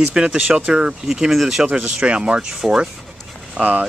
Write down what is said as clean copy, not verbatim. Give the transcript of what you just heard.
He's been at the shelter, he came into the shelter as a stray on March 4th.